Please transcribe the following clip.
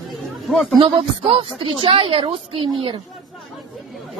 Новопсков встрічає русский мир.